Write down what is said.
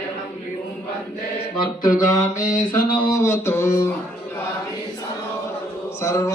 స్మర్తుగామే సనోవతు. సర్వ.